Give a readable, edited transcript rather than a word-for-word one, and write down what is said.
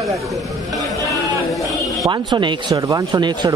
561, 561.